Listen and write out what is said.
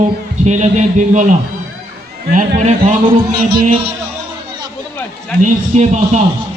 ছেলেদের দীর্ঘ লাফ। এরপরে খ গ্রুপ মেয়েদের নিজকে বাঁচাও।